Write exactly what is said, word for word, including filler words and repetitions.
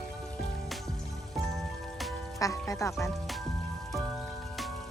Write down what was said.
ไป ไปต่อกัน